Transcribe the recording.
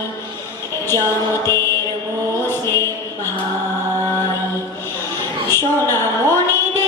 জগতের মুসলিম ভাই, সোনামণি।